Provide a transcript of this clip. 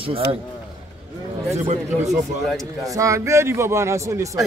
So. Se bɔy pikin de sɔfa. Sa, be di baba na so de sɔfa.